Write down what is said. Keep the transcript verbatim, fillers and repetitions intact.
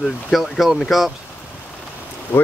Calling the cops.